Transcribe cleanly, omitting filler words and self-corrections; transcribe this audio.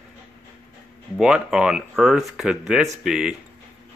What on earth could this be?